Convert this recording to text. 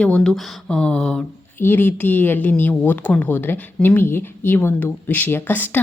ಒಂದು ಈ ರೀತಿಯಲ್ಲಿ ನೀವು ಓದ್ಕೊಂಡು ಹೋದರೆ ನಿಮಗೆ ಈ ಒಂದು ವಿಷಯ ಕಷ್ಟ.